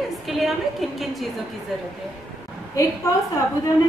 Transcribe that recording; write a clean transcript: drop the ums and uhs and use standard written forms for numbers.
इसके लिए हमें किन किन चीज़ों की ज़रूरत है। एक पाव साबूदाना।